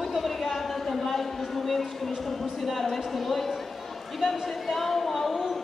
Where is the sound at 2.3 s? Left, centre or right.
Centre.